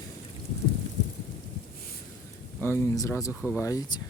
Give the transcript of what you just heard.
О, він зразу ховається.